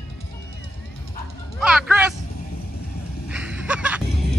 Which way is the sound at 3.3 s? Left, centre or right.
Centre.